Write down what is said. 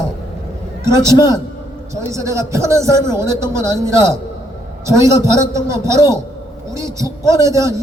그렇지만 저희 세대가 편한 삶을 원했던 건 아닙니다. 저희가 바랐던 건 바로 우리 주권에 대한